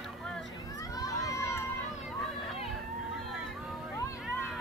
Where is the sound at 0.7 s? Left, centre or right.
Centre.